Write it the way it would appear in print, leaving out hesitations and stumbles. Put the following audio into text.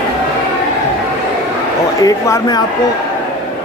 और एक बार मैं आपको।